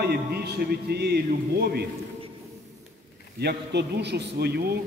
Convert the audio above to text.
Більше від тієї любові, як хто душу свою.